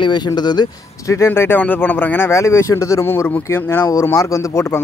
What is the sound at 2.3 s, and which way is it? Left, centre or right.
Speech, left.